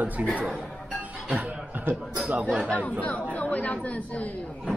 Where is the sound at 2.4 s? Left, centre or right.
Centre.